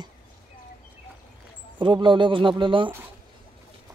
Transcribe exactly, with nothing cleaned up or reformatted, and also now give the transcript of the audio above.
रोप लावल्यापासून आपल्याला.